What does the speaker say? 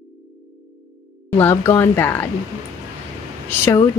Love Gone Bad. Showed